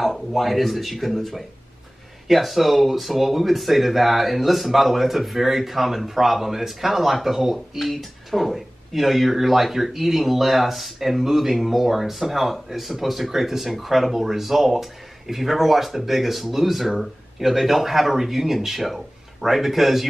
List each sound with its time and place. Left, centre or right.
0.0 s a man's voice: centre